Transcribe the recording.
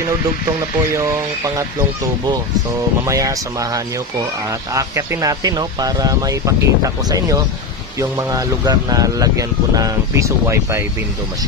Dinudugtong na po yung pangatlong tubo. So mamaya samahan niyo ko at aakyatin natin, no, para maipakita ko sa inyo yung mga lugar na lagyan ko ng piso wifi window machine.